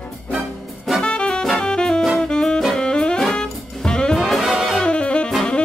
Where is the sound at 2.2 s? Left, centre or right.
Centre.